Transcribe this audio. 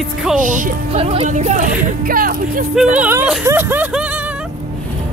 It's cold. Shit, go, go, just go.